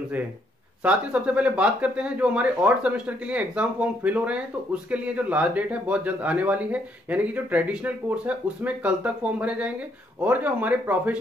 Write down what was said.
से। साथियों, सबसे पहले बात करते हैं जो हमारे ऑड सेमेस्टर के लिए exam form fill हो रहे हैं, तो उसके लिए जो लास्ट डेट है बहुत जल्द आने वाली है, यानी कि जो ट्रेडिशनल कोर्स है उसमें कल तक फॉर्म भरे जाएंगे और जो हमारे प्रोफेशनल